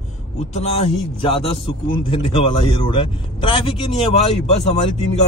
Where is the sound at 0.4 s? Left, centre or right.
Left.